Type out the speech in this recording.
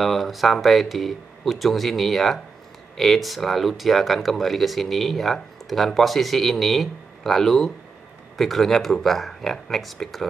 Sampai di ujung sini ya, edge, lalu dia akan kembali ke sini ya, dengan posisi ini, lalu backgroundnya berubah ya, next background.